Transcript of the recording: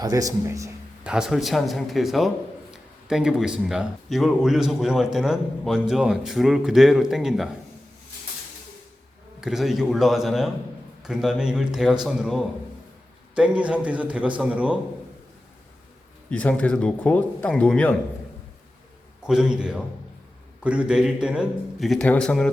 다 됐습니다. 이제 다 설치한 상태에서 당겨 보겠습니다. 이걸 올려서 고정할 때는 먼저 줄을 그대로 당긴다. 그래서 이게 올라가잖아요. 그런 다음에 이걸 대각선으로 당긴 상태에서 대각선으로 이 상태에서 놓고 딱 놓으면 고정이 돼요. 그리고 내릴 때는 이렇게 대각선으로.